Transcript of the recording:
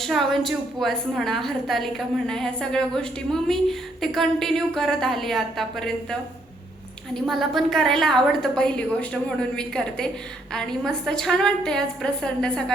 श्रावणचे उपवास म्हणा, हरतालिका म्हणा, ह्या सगळ्या गोष्टी मग मी ते कंटिन्यू करत आले आतापर्यंत. आणि मला पण करायला आवडतं पहिली गोष्ट, म्हणून मी करते. आणि मस्त छान वाटते आज प्रसन्न सकाळ.